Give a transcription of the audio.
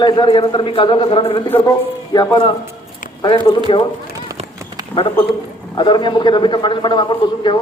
Sir, यानंतर मी काजळकर सरांना विनंती करतो की आपण सगळ्यांनी बसून घ्यावं. मॅडम बसून, आदरणीय मुख्याध्यापिका पाटील मॅडम, आपण बसून घ्यावं.